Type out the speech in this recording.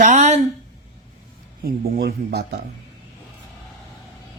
Tan! Hing bungol hing bata.